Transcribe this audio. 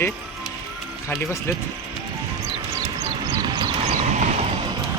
खाली बसलेत.